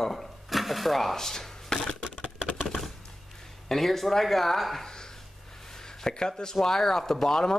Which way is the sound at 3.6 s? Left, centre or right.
Centre.